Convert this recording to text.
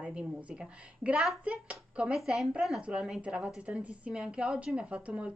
Di musica. Grazie, come sempre, naturalmente eravate tantissimi anche oggi, mi ha fatto molto